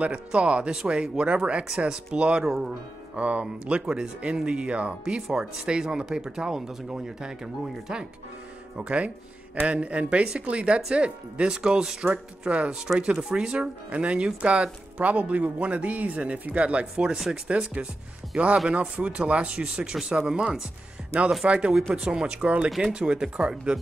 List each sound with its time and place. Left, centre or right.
0.0 s speech: right
2.4 s speech: centre
3.2 s speech: right
12.7 s speech: centre